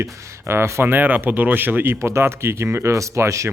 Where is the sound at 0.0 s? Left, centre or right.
Right.